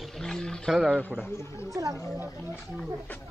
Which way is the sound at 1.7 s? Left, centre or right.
Right.